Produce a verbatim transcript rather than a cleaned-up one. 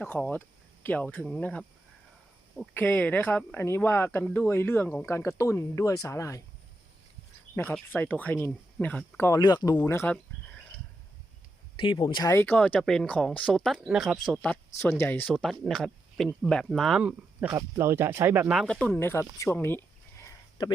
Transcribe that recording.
ขอเกี่ยวถึงนะครับ โอเคนะครับ อันนี้ว่ากันด้วยเรื่องของการกระตุ้นด้วยสาหร่าย นะครับไซโตไคนินนะครับ ก็เลือกดูนะครับ ที่ผมใช้ก็จะเป็นของโซตัสนะครับโซตัสส่วนใหญ่โซตัสนะครับ เป็นแบบน้ำนะครับ เราจะใช้แบบน้ำกระตุ้นนะครับ ช่วงนี้